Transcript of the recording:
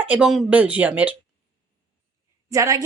এবং বেলজিয়ামের। জানা।